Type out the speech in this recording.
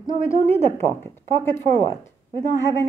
No, we don't need a pocket. Pocket for what? We don't have any.